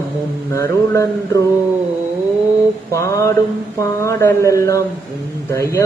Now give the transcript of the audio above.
உன்னருளன்றோ, பாடும் பாடலெல்லாம் உன்.